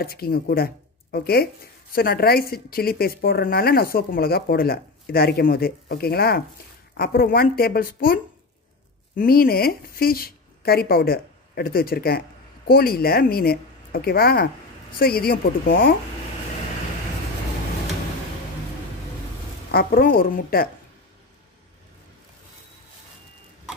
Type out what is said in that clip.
அரைச்சிக்கிங்க கூட. Okay, so நான் try chilli paste போடுறதுனால நான் சோப்பு மிளகா போடலை இதை அரைக்கும் போது. ஓகேங்களா? அப்புறம் 1 டேபிள் ஸ்பூன் மீன் ஃபிஷ் கறி பவுடர் எடுத்து வச்சுருக்கேன், கோழியில் மீன். ஓகேவா? ஸோ இதையும் போட்டுக்குவோம். அப்புறம் ஒரு முட்டை.